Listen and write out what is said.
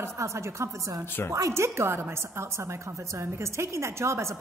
outside your comfort zone. Sure. Well, I did go outside my comfort zone because taking that job as a